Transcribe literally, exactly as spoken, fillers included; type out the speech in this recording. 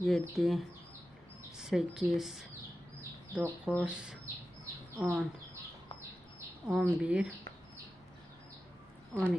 yedi, sekiz, dokuz, on, on bir, on.